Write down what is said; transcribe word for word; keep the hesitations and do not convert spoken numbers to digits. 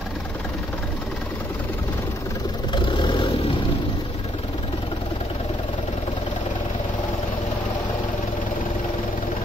(no speech)